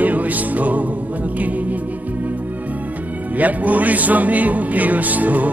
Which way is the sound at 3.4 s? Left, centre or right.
Right.